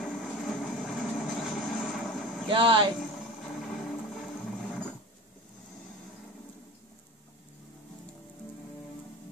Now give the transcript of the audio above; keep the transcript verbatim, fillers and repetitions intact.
Die.